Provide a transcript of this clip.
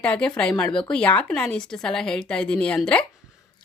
Fry ಮಾಡಬೇಕು. ಯಾಕೆ ನಾನು ಇಷ್ಟು ಸಲ ಹೇಳ್ತಾ ಇದ್ದೀನಿ ಅಂದರೆ,